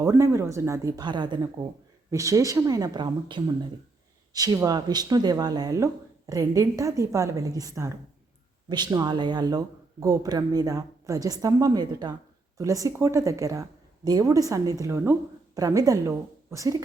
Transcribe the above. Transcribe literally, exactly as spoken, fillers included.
పౌర్ణమి రోజున దీపారాధనకు విశేషమైన ప్రాముఖ్యం ఉన్నది. శివ, విష్ణు దేవాలయాల్లో రెండింటా దీపాలు వెలిగిస్తారు. విష్ణు ఆలయాల్లో గోపురం మీద, ధ్వజస్తంభం ఎదుట, తులసికోట దగ్గర, దేవుడి సన్నిధిలోనూ ప్రమిదల్లో ఉసిరి.